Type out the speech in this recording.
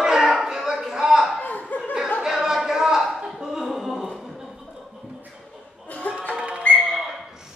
Get back. Get back.